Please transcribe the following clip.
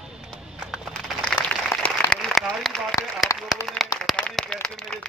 मेरी सारी बातें आप लोगों ने पता नहीं कैसे मेरे।